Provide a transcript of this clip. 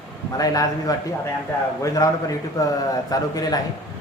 मलाही लाजबीज वाटते. आता आमच्या गोविंदरावनं पण यूट्यूब चालू केलेलं आहे.